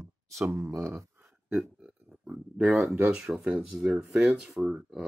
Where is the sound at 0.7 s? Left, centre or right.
Right.